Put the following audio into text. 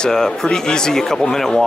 It's a pretty easy, a couple minute walk.